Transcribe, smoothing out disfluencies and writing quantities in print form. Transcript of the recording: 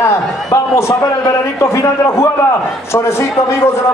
Vamos a ver el veredicto final de la jugada. Solecito, amigos de la